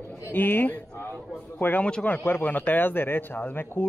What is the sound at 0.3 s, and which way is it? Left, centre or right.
Speech, left.